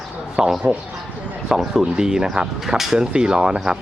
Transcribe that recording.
2620D นะครับขับเคลื่อน4ล้อนะครับ